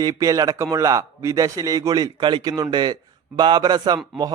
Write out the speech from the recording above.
CPL അടക്കമുള്ള വിദേശ ലീഗുകളിൽ കളിക്കുന്നുണ്ട്. ബാബർ അസം,